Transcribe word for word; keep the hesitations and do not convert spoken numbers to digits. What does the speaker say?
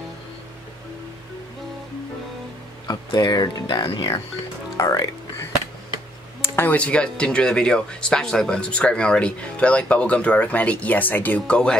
Up there to down here. Alright. Anyways, if you guys did enjoy the video, smash the like button, subscribe already. Do I like bubblegum? Do I recommend it? Yes, I do. Go ahead.